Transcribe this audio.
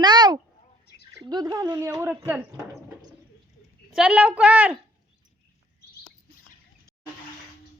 नाव दूध घालून ये, उरक, चल चल लवकर.